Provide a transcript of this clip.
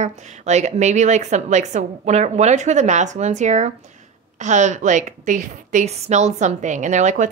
Like maybe like some, like, so one or two of the masculines here have like, they smelled something and they're like, what's